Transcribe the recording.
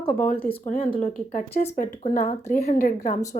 ఒక బౌల్ తీసుకొని అందులోకి కట్ చేసి పెట్టుకున్న 300 గ్రామ్స్.